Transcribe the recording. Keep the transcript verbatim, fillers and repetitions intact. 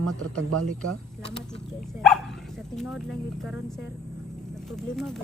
Ra tagbalik ka. Salamat jud kay sir. Sa tinuod lang jud karon, sir. Nagproblema ba?